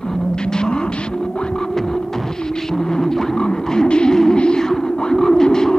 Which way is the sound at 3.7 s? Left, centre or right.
Left.